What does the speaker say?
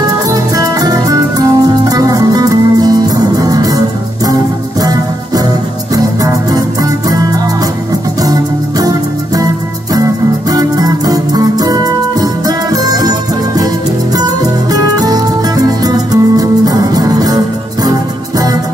(no speech)